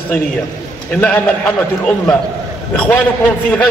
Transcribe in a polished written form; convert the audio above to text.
الفلسطينية، إنها ملحمة الأمة. إخوانكم في غزة.